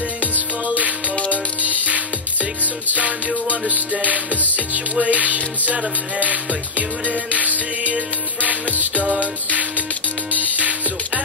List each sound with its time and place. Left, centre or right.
0.7 s music: right
1.1 s music: left
1.6 s music: right